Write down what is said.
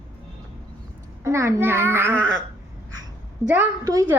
না না না, যা তুই যা।